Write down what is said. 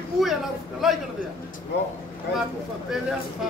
Ia lau fetalaiga Lavea. Matou faapea lea.